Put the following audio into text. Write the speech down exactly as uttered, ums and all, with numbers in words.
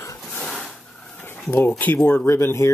Little keyboard ribbon here.